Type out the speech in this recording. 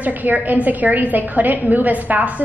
insecurities, they couldn't move as fast.